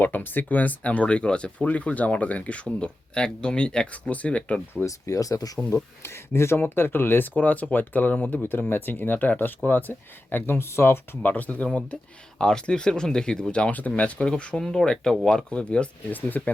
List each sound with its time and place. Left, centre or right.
0.0 s speech: left
4.9 s speech: left
6.3 s speech: left
11.2 s speech: left